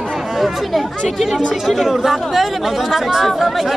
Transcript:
Çekilin, çekilin. Bak böyle mi? Çarpazlama.